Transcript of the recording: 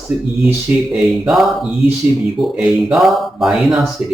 20a가 20이고 a가 마이너스 1.